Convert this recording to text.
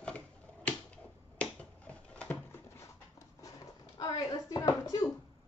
All right, let's do number 2.